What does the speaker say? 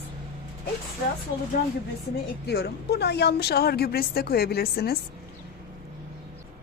Ekstra solucan gübresini ekliyorum. Buna yanmış ahır gübresi de koyabilirsiniz.